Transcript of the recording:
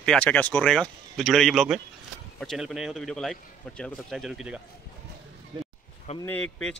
आज का क्या स्कोर रहेगा, तो जुड़े रहिए ब्लॉग में। और चैनल पर नए हो तो वीडियो को लाइक और चैनल को सब्सक्राइब जरूर कीजिएगा। हमने एक पेज।